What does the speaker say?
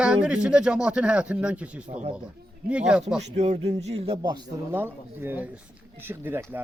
Kəndin içində cəmaatın həyətindən keçir stolbalar. Niyə gəlib baxmır? 64-cü ildə bastırılan işıq dirəkləri.